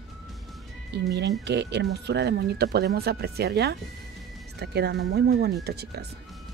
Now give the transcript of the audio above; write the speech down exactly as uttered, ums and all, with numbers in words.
Y miren qué hermosura de moñito podemos apreciar ya. Está quedando muy muy bonito, chicas.